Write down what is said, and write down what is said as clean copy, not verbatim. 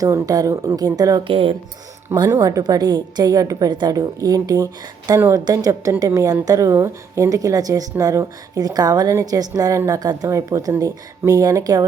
ఉంటారు. ఇంకింతలోకే మను అడ్డుపడి చెయ్యి అడ్డు పెడతాడు. ఏంటి తను వద్దని చెప్తుంటే మీ అందరూ ఎందుకు ఇలా చేస్తున్నారు? ఇది కావాలని చేస్తున్నారని నాకు అర్థమైపోతుంది. మీ వెనక ఎవరు?